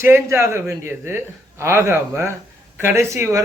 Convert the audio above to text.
Change ஆக வேண்டியது ஆகாமல் கடைசி.